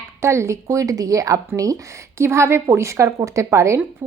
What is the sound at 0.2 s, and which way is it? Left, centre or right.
A woman's voice, right.